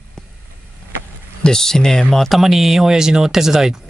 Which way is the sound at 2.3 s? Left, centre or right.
Centre.